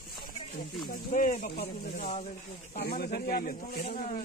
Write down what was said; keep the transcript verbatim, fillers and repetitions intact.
बे बाप्पा, तुम्ही सामान घरी आणून थोडंसं ना.